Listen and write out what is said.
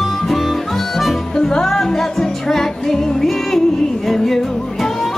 The love that's attracting me and you.